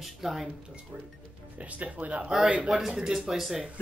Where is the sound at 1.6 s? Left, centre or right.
Right.